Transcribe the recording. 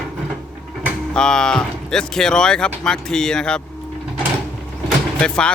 SK 100ครับ Mark T นะครับ ไฟฟ้า